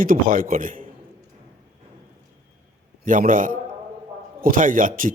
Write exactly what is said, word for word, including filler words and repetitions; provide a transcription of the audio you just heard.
তো ভয় করে যে আমরা কোথায় যাচ্ছি।